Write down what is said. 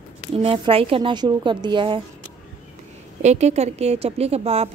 इन्हें फ्राई करना शुरू कर दिया है। एक एक करके चपली कबाब।